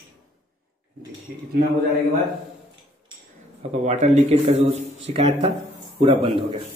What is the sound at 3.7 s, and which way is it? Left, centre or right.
A man's voice, right.